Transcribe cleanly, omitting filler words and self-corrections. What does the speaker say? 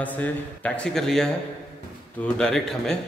से टैक्सी कर लिया है तो डायरेक्ट हमें।